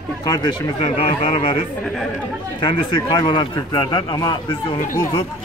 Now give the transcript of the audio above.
Kardeşimizden daha beraberiz. Kendisi kaybolan Türklerden ama biz de onu bulduk.